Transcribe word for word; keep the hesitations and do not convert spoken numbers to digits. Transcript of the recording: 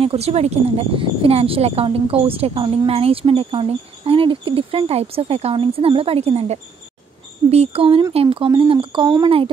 കുറിച്ച് പഠിക്കുന്നുണ്ട്. Financial accounting, cost accounting, management accounting, അങ്ങനെ different types of accountings നമ്മൾ പഠിക്കുന്നുണ്ട്. ബി കോമിനും എം കോമിനും നമുക്ക് കോമൺ ആയിട്ട്.